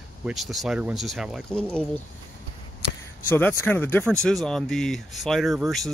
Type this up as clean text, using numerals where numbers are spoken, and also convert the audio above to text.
which the slider ones just have like a little oval. So that's kind of the differences on the slider versus